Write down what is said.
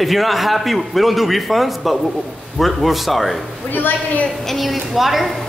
If you're not happy, we don't do refunds, but we're sorry. Would you like any water?